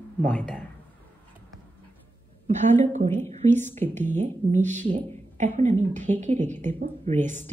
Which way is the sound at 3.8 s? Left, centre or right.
Centre.